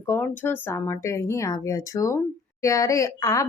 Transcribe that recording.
કોણ છો? શા માટે અહીં આવ્યા છો? ત્યારે આ